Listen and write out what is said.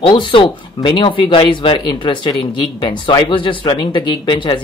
Also, many of you guys were interested in Geekbench, so I was just running the Geekbench, as